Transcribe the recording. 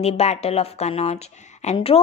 The Battle of Kannauj and drove